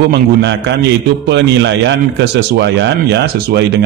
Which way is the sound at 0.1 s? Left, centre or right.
Right.